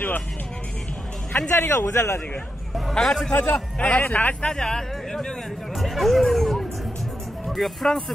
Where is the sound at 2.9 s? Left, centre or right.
Centre.